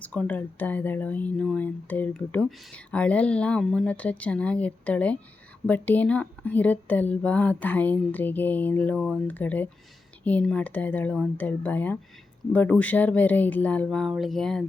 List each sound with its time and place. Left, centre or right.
0.0 s speech: centre